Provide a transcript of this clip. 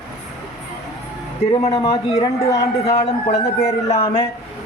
திருமணமாகி 2 ஆண்டு காலம் குழந்தை பேர் இல்லாமல்.